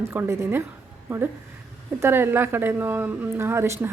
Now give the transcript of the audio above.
ಅಂದ್ಕೊಂಡಿದ್ದೀನಿ. ನೋಡಿ, ಈ ಥರ ಎಲ್ಲ ಕಡೆಯೂ ಅರಿಶಿನ.